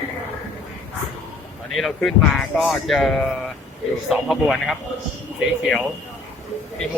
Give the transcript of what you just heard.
ตอนนี้เราขึ้นมาก็เจอ อยู่สองขบวนนะครับ สีเขียว ที่